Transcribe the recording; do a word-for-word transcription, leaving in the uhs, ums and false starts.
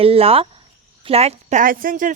ಎಲ್ಲ flight passenger.